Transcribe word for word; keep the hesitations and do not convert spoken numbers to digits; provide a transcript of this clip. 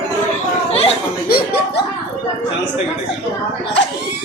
চান্সটা কেটে গেল।